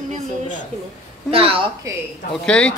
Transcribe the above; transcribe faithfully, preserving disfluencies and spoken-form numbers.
Minúsculo. Tá, ok. Ok?